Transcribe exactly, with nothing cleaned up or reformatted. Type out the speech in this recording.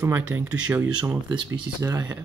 From my tank to show you some of the species that I have.